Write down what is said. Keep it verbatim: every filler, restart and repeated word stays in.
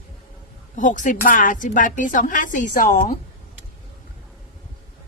หกสิบบาทสิบบาทปีสองห้าสี่สอง